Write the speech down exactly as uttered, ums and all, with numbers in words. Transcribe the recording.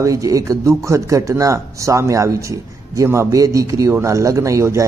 આવી જ એક દુઃખદ ઘટના સામે આવી છે, જેમાં બે દીકરીઓના લગ્ન યોજાયા.